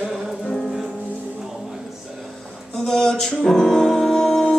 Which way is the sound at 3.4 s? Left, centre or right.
Centre.